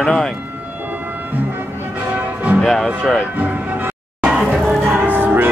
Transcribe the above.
Annoying. Yeah, that's right. This is really